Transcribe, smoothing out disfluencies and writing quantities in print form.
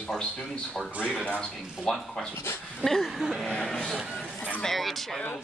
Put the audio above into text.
Our students are great at asking blunt questions. And very true.